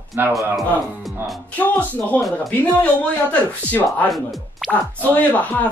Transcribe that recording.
なるほどなるほど。教師の方にだから微妙に思い当たる節はあるのよ。あ、そういえばハー